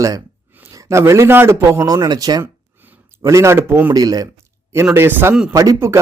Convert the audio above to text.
நான் வெளிநாடு போகணும்னு நினச்சேன், வெளிநாடு போக முடியல. என்னுடைய சன் படிப்புக்காக.